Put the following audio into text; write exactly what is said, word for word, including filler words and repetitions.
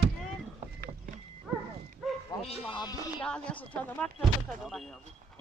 Vallahi billahi nasıl tanımak nasıl tanımak.